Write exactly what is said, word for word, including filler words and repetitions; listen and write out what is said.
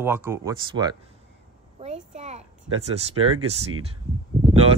Walk. What's what? What is that? That's asparagus seed. No,